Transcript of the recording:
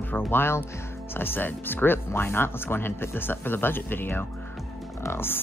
For a while, so I said, screw it, why not? Let's go ahead and pick this up for the budget video.